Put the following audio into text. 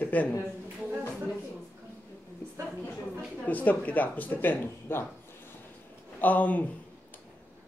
Постепенно. Стъпки, да, постепенно, да.